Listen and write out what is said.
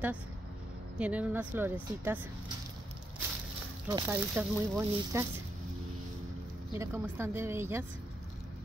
Tienen unas florecitas rosaditas muy bonitas. Mira cómo están de bellas.